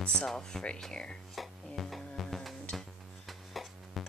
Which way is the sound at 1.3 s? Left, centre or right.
Centre.